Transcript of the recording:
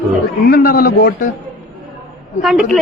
ഇന്നുണ്ടായിരുന്നല്ലോ got. കണ്ടിട്ടില്ല.